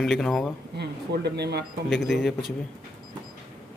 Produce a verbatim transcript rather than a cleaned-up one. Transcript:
लिखना होगा। Folder name आपको लिख दीजिए कुछ भी।